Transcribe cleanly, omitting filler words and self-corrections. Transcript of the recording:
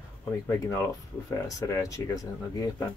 Amik megint alapfelszereltség ezen a gépen.